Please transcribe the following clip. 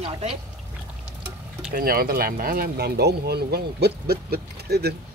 Nhồi tiếp. Cái nhồi người ta làm đã lắm, làm đổ mồ hôi luôn quăng bích bích bích.